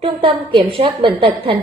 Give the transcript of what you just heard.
Trung tâm Kiểm soát Bệnh tật thành.